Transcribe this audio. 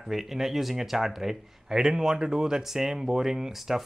Way using a chart, right? I didn't want to do that same boring stuff.